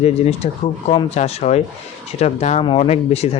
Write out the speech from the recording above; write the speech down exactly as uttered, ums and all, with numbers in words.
যে জিনিসটা খুব কম চাষ হয় সেটার দাম অনেক বেশি থাকে।